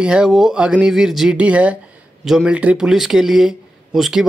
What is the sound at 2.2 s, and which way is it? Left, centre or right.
Speech, centre.